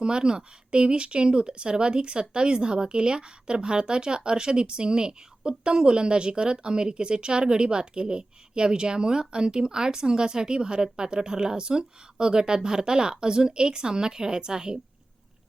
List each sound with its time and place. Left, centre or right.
0.0 s a woman's voice: right